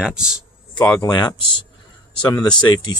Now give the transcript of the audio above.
Lamps, fog lamps, some of the safety.